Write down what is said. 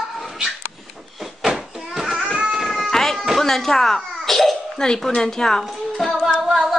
哎，不能跳，那里不能跳。